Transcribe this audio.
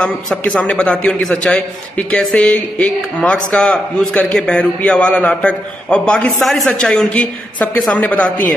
सबके सामने बताती है उनकी सच्चाई कि कैसे एक मास्क का यूज करके बहरूपिया वाला नाटक और बाकी सारी सच्चाई उनकी सबके सामने बताती हैं।